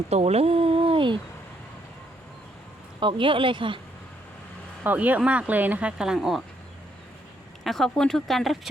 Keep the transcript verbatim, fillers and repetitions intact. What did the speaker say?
โตเลย ออกเยอะเลยค่ะ ออกเยอะมากเลยนะคะกำลังออก ขอบคุณทุกการรับชม